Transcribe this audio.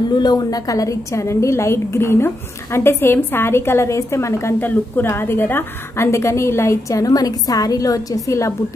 పళ్ళులో ఉన్న కలర్ ఇచ్చానండి, లైట్ గ్రీన్. అంటే సేమ్ శారీ కలర్ వేస్తే మనకంత లుక్ రాదు కదా, అందుకని ఇలా ఇచ్చాను. మనకి శారీలో వచ్చేసి ఇలా బుట్టి.